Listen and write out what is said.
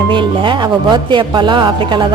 இல்லை. அவள் பர்த்டே அப்போல்லாம் ஆஃப்ரிக்காவில்.